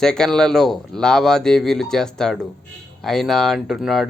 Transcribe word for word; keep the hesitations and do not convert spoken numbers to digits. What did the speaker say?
సెకన్లలో లావాదేవీలు చేస్తాడు. అయినా అంటున్నాడు.